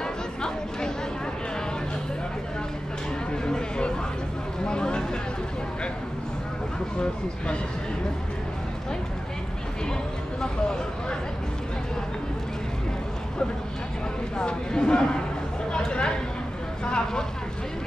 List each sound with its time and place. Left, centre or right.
0.0 s chatter: centre
3.3 s a sound: left
10.4 s speech: centre
14.3 s speech: left